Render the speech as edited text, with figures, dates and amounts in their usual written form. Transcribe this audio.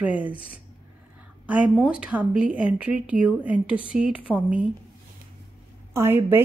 Prayers. I most humbly entreat you, intercede for me. I beg.